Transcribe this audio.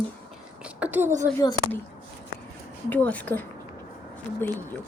Скотина зав'язаний. Будь ласка, вбий її.